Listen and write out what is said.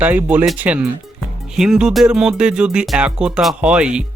তাই বলেছেন, হিন্দুদের মধ্যে যদি একতা হয়।